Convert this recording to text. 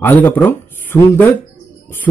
அதுக்கப்புறம் சுங்க.